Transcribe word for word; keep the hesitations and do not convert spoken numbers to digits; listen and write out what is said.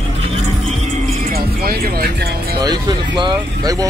You gonna swing it or you gonna No, he finna fly. They won't.